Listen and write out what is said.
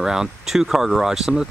Around two-car garage. Some of the